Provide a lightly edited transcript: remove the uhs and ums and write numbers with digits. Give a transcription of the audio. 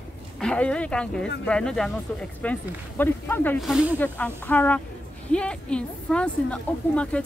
I really can't guess, but I know they are not so expensive. But the fact that you can even get Ankara here in France in the open market.